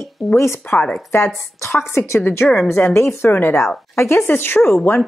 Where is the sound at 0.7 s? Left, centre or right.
Left.